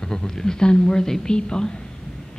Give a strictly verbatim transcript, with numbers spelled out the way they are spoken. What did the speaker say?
Oh, yes. With unworthy people.